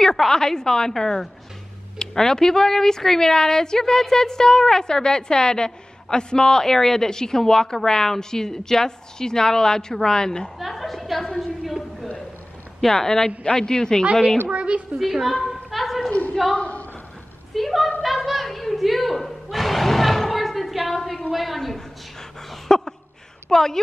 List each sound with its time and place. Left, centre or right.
0.3 s speech: left
10.7 s a woman's voice: centre
12.8 s speech: centre
14.5 s a woman's voice: right
15.0 s a sound: centre
16.1 s a sound: left
16.5 s a woman's voice: left
17.6 s a woman's voice: centre
19.1 s a sound: centre
21.3 s a woman's voice: centre
21.5 s speech: centre
22.7 s a sound: centre
23.5 s speech: centre